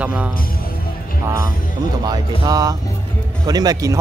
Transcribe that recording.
啦，啊，咁同埋其他嗰啲咩健康。